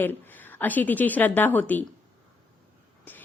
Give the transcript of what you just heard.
अशी तिची श्रद्धा होती.